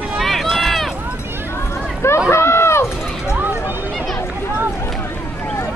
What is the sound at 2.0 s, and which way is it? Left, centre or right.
Run, left.